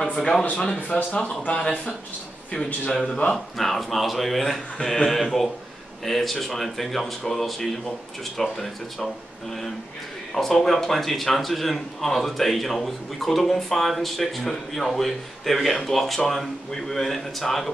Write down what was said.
For goal as well in the first half, not a bad effort, just a few inches over the bar. No, it was miles away, really. But it's just one of the things, I haven't scored all season, but just dropped and hit it. So I thought we had plenty of chances, and on other days, you know, we could have won 5 and 6 because, you know, they were getting blocks on and we weren't hitting the target.